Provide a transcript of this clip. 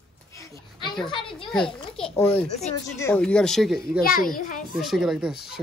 I know how to do it. Look it. Oh, hey. This is what you do. Oh, you gotta shake it. You gotta shake it. You have to shake it like this.